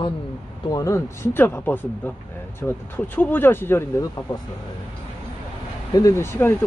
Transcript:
동안은 진짜 바빴습니다. 예, 제가 또 초보자 시절인데도 바빴어요. 예. 근데 이제 시간이 조금.